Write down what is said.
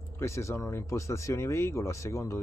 Queste sono le impostazioni veicolo, a secondo.